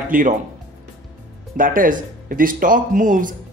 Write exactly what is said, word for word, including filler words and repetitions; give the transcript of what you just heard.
Wrong. That is, if the stock moves